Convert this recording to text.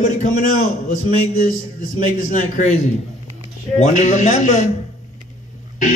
Everybody coming out. Let's make this night crazy. One to remember.